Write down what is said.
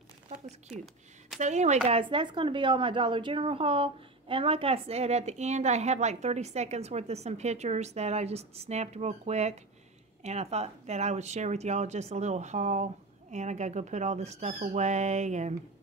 That was cute. So anyway, guys, that's going to be all my Dollar General haul. And like I said, at the end, I have like 30 seconds worth of some pictures that I just snapped real quick. And I thought that I would share with y'all just a little haul. And I got to go put all this stuff away. And